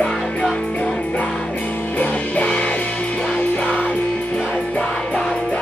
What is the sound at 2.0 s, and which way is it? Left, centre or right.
Music, left.